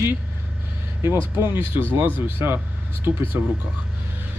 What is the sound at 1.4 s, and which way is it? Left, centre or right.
Speech, right.